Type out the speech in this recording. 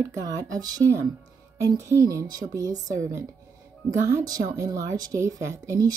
God of Shem, and Canaan shall be his servant. God shall enlarge Japheth, and he